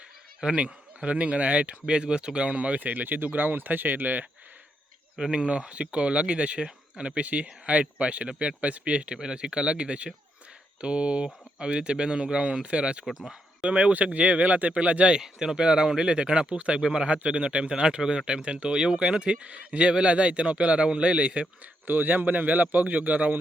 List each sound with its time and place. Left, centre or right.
0.4 s speech: right
5.1 s speech: centre
13.1 s speech: centre
13.7 s speech: right
15.2 s speech: centre; by 21.4 s right
21.8 s a man's voice: right